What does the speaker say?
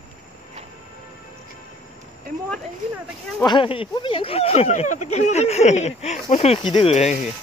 ไอ้มอส ไอ้ที่หน้าตะแคง ว้าย ว่าเป็นหยังคือหน้าตะแคง มันคือขี้ดื้อเลยสิ